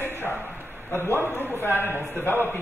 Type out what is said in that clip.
Sharma, but one group of animals develop.